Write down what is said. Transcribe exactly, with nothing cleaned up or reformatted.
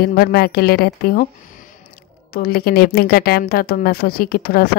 दिन भर मैं अकेले रहती हूँ तो, लेकिन इवनिंग का टाइम था तो मैं सोची कि थोड़ा सा।